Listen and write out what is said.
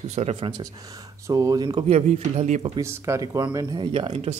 Future references. सो जिनको भी अभी फ़िलहाल ये पपीज़ का रिक्वायरमेंट है या इंटरेस्ट।